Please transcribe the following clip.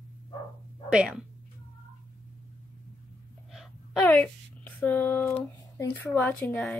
Bam. Alright, so thanks for watching, guys.